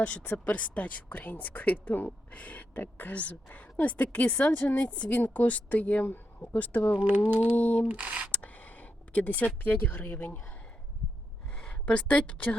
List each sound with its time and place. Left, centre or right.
0.0 s a woman's voice: left
2.0 s a woman's voice: left
7.0 s speech: right
7.5 s a woman's voice: left
7.9 s speech: right
8.3 s a sound: left
9.6 s a woman's voice: left
11.5 s a sound: centre
11.9 s a woman's voice: left